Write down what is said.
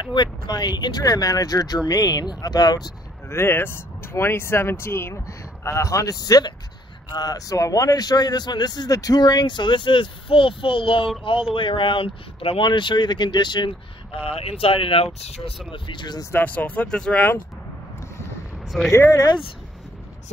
With my internet manager, Jermaine, about this 2017 Honda Civic. So I wanted to show you this one. This is the Touring, so this is full load all the way around, but I wanted to show you the condition inside and out, show some of the features and stuff. So I'll flip this around. So here it is.